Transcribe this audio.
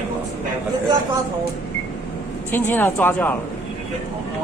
不要抓头，轻轻的抓就好了。